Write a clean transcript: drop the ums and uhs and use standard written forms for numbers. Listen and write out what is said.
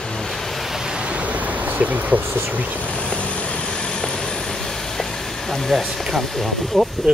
See if I can cross the street. And yes, it can't happen. Oh,